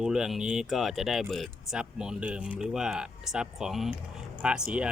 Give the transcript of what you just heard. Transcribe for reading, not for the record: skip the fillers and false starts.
เรื่องนี้ก็จะได้เบิกทรัพย์มูลเดิมหรือว่าทรัพย์ของพระศรีอ